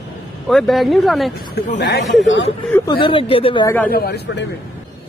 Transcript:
ओए बैग नहीं उठाने, उधर रख गए थे बैग। आज बारिश पड़े हुए।